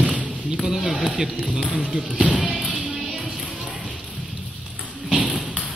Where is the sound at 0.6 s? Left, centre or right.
Centre.